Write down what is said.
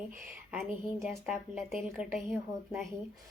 आणि ही जास्त आपल्याला तेलकटही होत नाही.